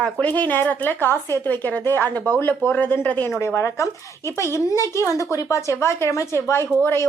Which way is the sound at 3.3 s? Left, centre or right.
Left.